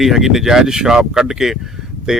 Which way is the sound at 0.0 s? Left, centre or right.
Centre.